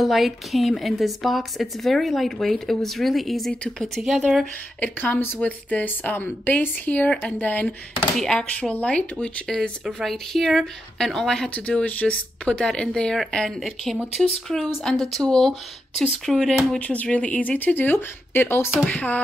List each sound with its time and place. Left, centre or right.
0.0 s a woman's voice: centre
5.4 s speech: left
8.2 s speech: centre
8.5 s speech: left
9.5 s speech: centre
11.5 s speech: left
12.5 s speech: centre
13.6 s a woman's voice: centre
16.8 s speech: left
17.7 s speech: left
18.9 s speech: left